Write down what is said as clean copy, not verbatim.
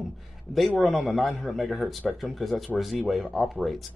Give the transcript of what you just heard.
They run on the 900 megahertz spectrum because that's where Z-Wave operates.